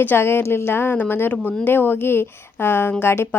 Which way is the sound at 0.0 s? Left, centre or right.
Left.